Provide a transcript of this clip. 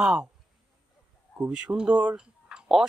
খুবই সুন্দর।